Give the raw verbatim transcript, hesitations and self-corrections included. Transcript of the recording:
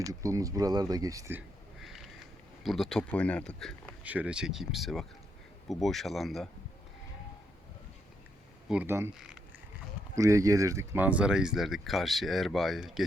Çocukluğumuz buralarda geçti. Burada top oynardık. Şöyle çekeyim size bakın. Bu boş alanda. Buradan buraya gelirdik. Manzara izlerdik. Karşı Erbaa'yı.